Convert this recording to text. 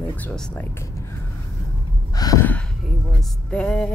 Legs was like, it was there.